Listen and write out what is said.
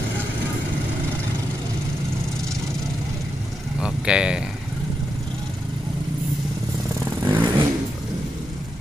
Oke.